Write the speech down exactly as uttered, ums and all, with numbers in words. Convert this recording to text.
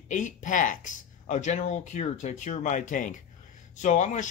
Eight packs of General Cure to cure my tank. So I'm going to